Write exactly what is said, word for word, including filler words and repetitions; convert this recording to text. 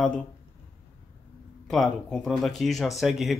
Claro, comprando aqui já segue.